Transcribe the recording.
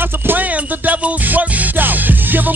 That's a plan the devil's worked out. Give 'em.